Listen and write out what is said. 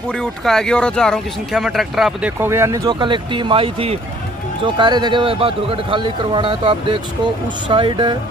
पूरी उठ कर आएगी और हजारों की संख्या में ट्रैक्टर आप देखोगे। यानी जो कल एक टीम आई थी जो कह रहे थे कि बहादुरगढ़ खाली करवाना है, तो आप देख सको उस साइड।